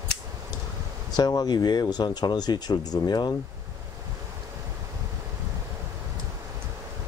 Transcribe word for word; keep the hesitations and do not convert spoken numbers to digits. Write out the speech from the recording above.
사용하기 위해 우선 전원 스위치를 누르면.